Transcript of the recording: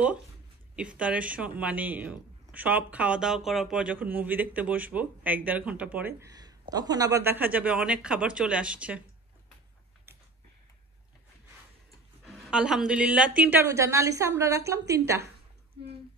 ইফতারের মানে সব খাওয়া দাওয়া করার পর যখন মুভি দেখতে বসবো 1-1.5 ঘন্টা পরে, তখন আবার দেখা যাবে অনেক খাবার চলে আসছে। আলহামদুলিল্লাহ, 3টা রোজা না লিসা, আমরা রাখলাম 3টা।